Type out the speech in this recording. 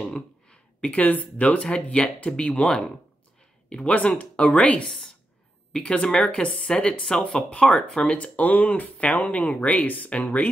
because those had yet to be won. It wasn't a race because America set itself apart from its own founding race and